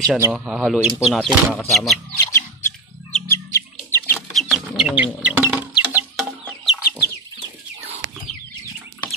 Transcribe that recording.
Siya, no? Hahaluin po natin mga kasama. Ano.